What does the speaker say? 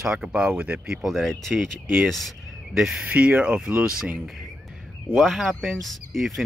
Talk about with the people that I teach is the fear of losing. What happens if in